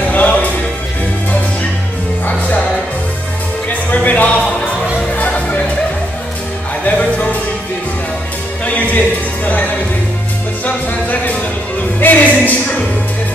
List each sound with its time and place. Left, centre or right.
0.1 s music: left
3.9 s music: left
7.0 s music: left
8.6 s music: left
10.6 s music: left